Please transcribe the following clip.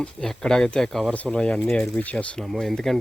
ఎక్కడైతే కవర్స్ ఉన్నాయో అన్నీ అరిపించేస్తున్నాము. ఎందుకంటే.